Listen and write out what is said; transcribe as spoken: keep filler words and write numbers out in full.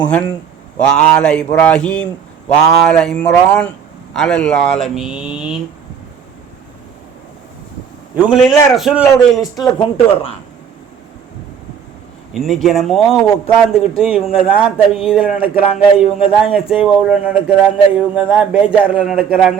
நூஹன் வ ஆல இப்ராஹீம் வ ஆல இம்ரான் அலல் ஆலமீன். இவங்களெல்லாம் ரசூலுல்லாவுடைய லிஸ்ட்டில் கொண்டு வர்றான். இன்னைக்கு என்னமோ உக்காந்துக்கிட்டு இவங்க தான் தவ்ஹீதில் நடக்கிறாங்க, இவங்க தான் எஸ்ஐஓவில் நடக்கிறாங்க, இவங்க தான் பேஜாரில் நடக்கிறாங்க.